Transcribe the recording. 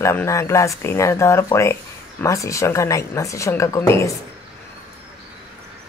না, glass cleaner দেওয়ার পরে মাছির সংখ্যা নাই, মাছির সংখ্যা কমে গেছে।